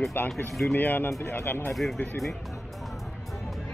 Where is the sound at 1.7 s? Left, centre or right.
Centre.